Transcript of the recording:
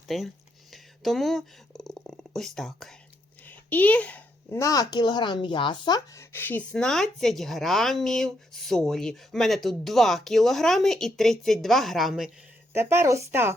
Тому ось так. І на кілограм м'яса 16 грамів солі. У мене тут 2 кілограми і 32 грами. Тепер ось так.